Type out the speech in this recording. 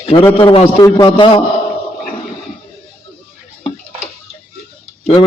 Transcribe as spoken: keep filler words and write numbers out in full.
खरं तर वास्तविक पाहता ते.